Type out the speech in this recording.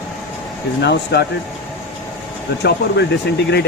Is now started. The chopper will disintegrate.